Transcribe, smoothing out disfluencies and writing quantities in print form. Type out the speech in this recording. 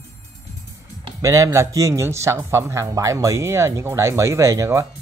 Bên em là chuyên những sản phẩm hàng bãi Mỹ, những con đẩy Mỹ về nha các bác.